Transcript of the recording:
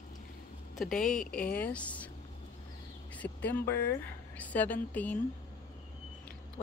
Today is September 17,